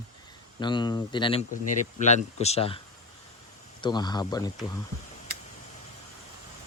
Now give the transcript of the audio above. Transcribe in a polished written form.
Nung tinanim ko, nireplant ko siya. Ito nga haba nito ha.